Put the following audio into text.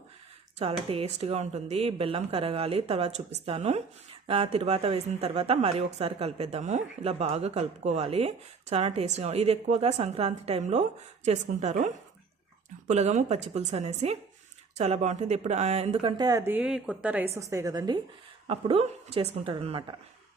చాలా టేస్ట్గా ఉంటుంది. బెల్లం కరగాలి, తర్వాత చూపిస్తాను. తర్వాత వేసిన తర్వాత మరి ఒకసారి కలిపేద్దాము. ఇలా బాగా కలుపుకోవాలి, చాలా టేస్ట్గా. ఇది ఎక్కువగా సంక్రాంతి టైంలో చేసుకుంటారు, పులగము పచ్చి పులుసు అనేసి. చాలా బాగుంటుంది ఎప్పుడు, ఎందుకంటే అది కొత్త రైస్ వస్తాయి కదండి, అప్పుడు చేసుకుంటారనమాట.